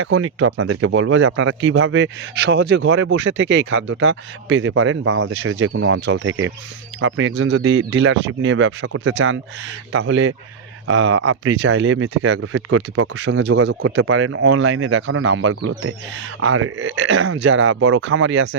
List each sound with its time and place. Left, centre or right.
0.0 s speech: right